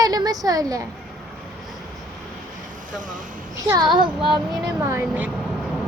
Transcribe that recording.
Kelime söyle. Tamam. Ya Allah'ım, yine mi aynı?